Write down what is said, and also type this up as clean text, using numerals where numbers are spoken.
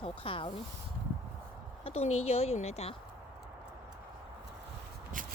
ขาวๆนี่ ถ้าตรงนี้เยอะอยู่นะจ๊ะ